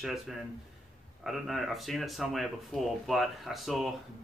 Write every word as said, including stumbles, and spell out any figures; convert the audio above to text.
Shirt's been, I don't know, I've seen it somewhere before, but I saw